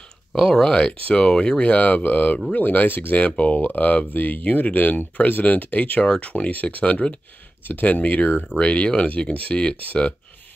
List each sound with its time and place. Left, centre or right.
0.4 s speech: centre
1.6 s speech: left